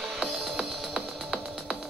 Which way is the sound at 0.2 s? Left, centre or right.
Centre.